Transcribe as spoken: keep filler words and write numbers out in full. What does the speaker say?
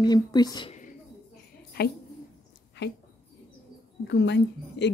예쁘지? Hi. Hi. Good morning.